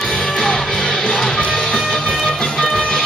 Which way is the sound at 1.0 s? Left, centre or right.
Centre.